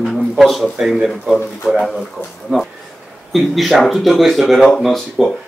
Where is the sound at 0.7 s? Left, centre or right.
Centre.